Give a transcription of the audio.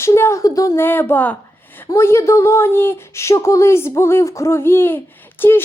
Шлях до неба, мої долоні, що колись були в крові, ті,